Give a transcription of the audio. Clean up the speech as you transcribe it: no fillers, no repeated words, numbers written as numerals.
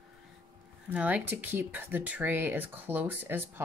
And I like to keep the tray as close as